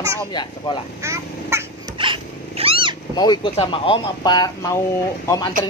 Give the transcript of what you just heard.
Sama Om ya sekolah? Mau ikut sama Om apa mau Om anterin?